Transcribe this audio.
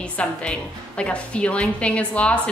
Something like a feeling thing is lost.